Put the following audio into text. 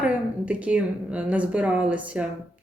Такі назбиралися.